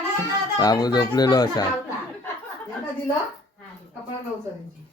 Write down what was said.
बाबू झोपलेलो असा. दिला कपडा.